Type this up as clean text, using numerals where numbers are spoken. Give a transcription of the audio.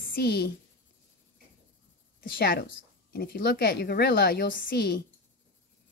See the shadows. And if you look at your gorilla, you'll see.